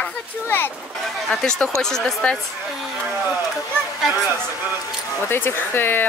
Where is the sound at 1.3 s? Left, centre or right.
Centre.